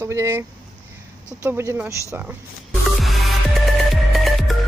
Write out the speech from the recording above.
Toto bude náš sál.